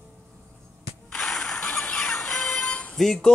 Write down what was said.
Vì cô.